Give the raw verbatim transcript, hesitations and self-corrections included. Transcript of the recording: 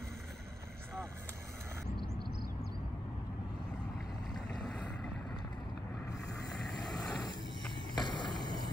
Stop.